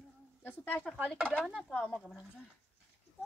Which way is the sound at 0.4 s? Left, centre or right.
Left.